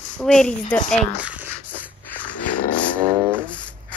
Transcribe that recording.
Where is the egg?